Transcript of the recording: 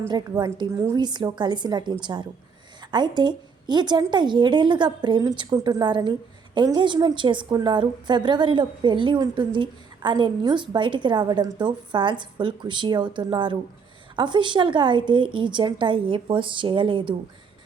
వంటి మూవీస్లో కలిసి నటించారు. అయితే ఈ జంట 7 ఏళ్లుగా ప్రేమించుకుంటున్నారని, ఎంగేజ్మెంట్ చేసుకున్నారు, ఫిబ్రవరిలో పెళ్లి ఉంటుంది అనే న్యూస్ బయటికి రావడంతో ఫ్యాన్స్ ఫుల్ ఖుషి అవుతున్నారు. అఫీషియల్గా అయితే ఈ జంట ఏ పోస్ట్ చేయలేదు.